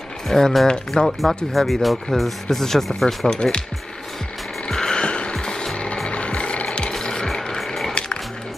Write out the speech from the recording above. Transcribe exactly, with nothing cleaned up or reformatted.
And then, no, not too heavy though, because this is just the first coat, right?